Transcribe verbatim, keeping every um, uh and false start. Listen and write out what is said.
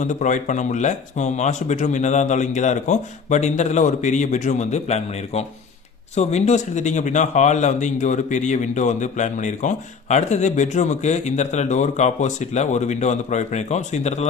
வந்து ப்ரொவைட் பண்ண முடியல. So master bedroom என்னதான் இருந்தாலும் இங்கே தான் இருக்கும். பட் இந்த இடத்துல ஒரு பெரிய பெட்ரூம் வந்து பிளான் பண்ணியிருக்கோம். ஸோ விண்டோஸ் எடுத்துட்டிங்க அப்படின்னா ஹாலில் வந்து இங்கே ஒரு பெரிய விண்டோ வந்து பிளான் பண்ணியிருக்கோம். அடுத்தது பெட்ரூமுக்கு இந்த இடத்துல டோருக்கு ஆப்போசிட்டில் ஒரு விண்டோ வந்து ப்ரொவைட் பண்ணியிருக்கோம். ஸோ இந்த இடத்துல.